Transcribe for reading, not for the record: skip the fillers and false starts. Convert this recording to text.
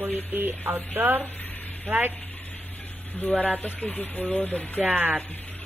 Quality outdoor light 270 derajat.